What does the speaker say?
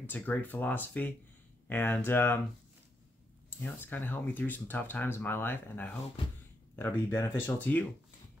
It's a great philosophy, and it's kind of helped me through some tough times in my life, and I hope that'll be beneficial to you.